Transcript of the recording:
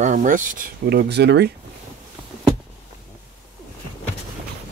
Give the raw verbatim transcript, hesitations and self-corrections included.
Armrest with auxiliary.